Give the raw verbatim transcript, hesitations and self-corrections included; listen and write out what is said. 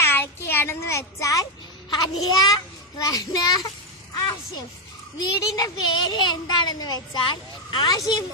ആരൊക്കെയാണെന്ന് വെച്ചാൽ ഹനിയ, റന, ആഷിഫ്. വീടിന്റെ പേര് എന്താണെന്ന് വെച്ചാൽ ആഷിഫ്.